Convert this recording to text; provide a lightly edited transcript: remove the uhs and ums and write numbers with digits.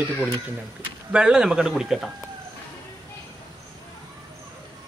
പൊളിഞ്ഞിട്ടുണ്ട്. നമുക്ക് വെള്ളം നമുക്കത് കുടിക്കട്ടാ.